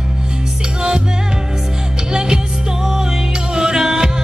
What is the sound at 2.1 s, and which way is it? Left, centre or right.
Music, centre.